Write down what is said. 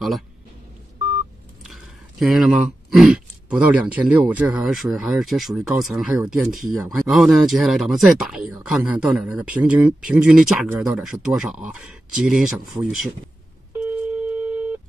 好了，听见了吗？不到2600，这还是这属于高层，还有电梯呀。然后呢，接下来咱们再打一个，看看到底这个平均的价格到底是多少啊？吉林省扶余市。